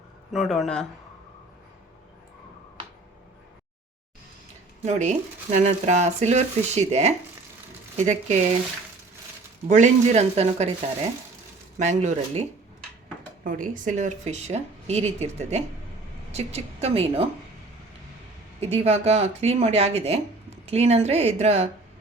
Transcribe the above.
ನೋಡೋಣ. ನೋಡಿ, ನನ್ನ ಹತ್ರ ಸಿಲ್ವರ್ ಫಿಶ್ ಇದೆ. ಇದಕ್ಕೆ ಬೊಳೆಂಜಿರ್ ಅಂತಲೂ ಕರೀತಾರೆ ಮ್ಯಾಂಗ್ಳೂರಲ್ಲಿ. ನೋಡಿ, ಸಿಲ್ವರ್ ಫಿಶ್ ಈ ರೀತಿ ಇರ್ತದೆ, ಚಿಕ್ಕ ಚಿಕ್ಕ ಮೀನು. ಇದಿವಾಗ ಕ್ಲೀನ್ ಮಾಡಿ ಆಗಿದೆ. ಕ್ಲೀನ್ ಅಂದರೆ ಇದರ